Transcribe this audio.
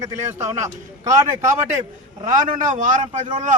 తెలియజేస్తా ఉన్నా. కాబట్టి రానున్న వారం 10 రోజుల.